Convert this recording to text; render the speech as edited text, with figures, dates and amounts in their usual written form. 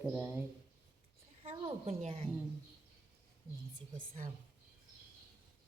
ก็ได้ เศร้าคุณยาย หยังสิบ่เศร้า